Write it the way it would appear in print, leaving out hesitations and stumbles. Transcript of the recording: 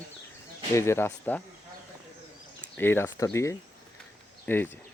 এই যে রাস্তা, এই রাস্তা দিয়ে এই যে।